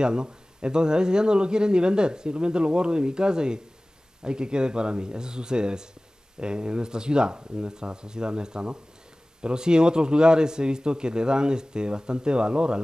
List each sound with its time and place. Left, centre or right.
0.0 s speech: right